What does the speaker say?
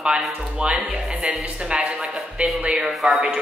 Combined into one, and then just imagine like a thin layer of garbage.